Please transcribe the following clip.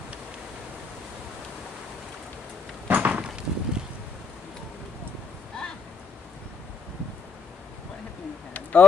What happened?